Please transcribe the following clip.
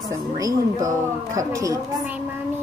Some rainbow cupcakes. My mommy.